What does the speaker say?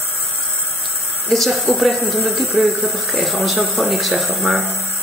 Dit zeg ik oprecht niet omdat ik die product heb gekregen. Anders zou ik gewoon niks zeggen. Maar...